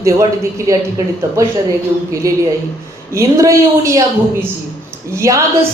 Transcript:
देवाने देखील या ठिकाणी तपश्चर्या घेऊन केलेली आहे. इंद्र येऊन या भूमीशी याग.